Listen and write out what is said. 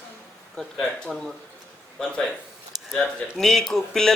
Cut. One more. 1 5. జాగ్రత్త చెప్పు. నీకు పిల్లలు.